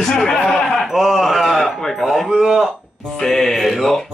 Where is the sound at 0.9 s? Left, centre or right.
Centre.